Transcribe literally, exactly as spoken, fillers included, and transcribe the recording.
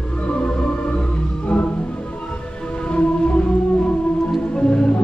(no speech)